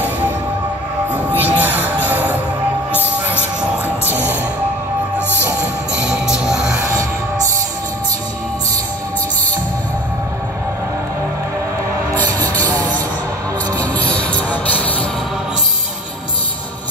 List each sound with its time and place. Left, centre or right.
1.1 s music: right
5.9 s music: centre
12.4 s a sound: left
13.7 s music: left